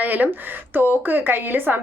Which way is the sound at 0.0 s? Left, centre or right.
Right.